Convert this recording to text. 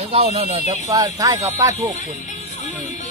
เก่าเนาะ แต่ว่าท้ายเขาป้าทูกคุณ